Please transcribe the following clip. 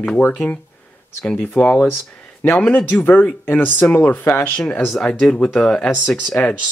Be working. It's going to be flawless. Now I'm going to do very in a similar fashion as I did with the S6 Edge.